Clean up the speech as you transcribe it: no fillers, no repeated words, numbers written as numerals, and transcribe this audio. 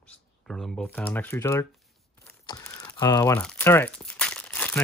Just throw them both down next to each other. Why not? All right.